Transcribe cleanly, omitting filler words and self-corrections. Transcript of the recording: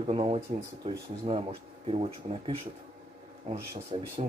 На латинице, то есть, не знаю, может, переводчик напишет. Он же сейчас объяснил.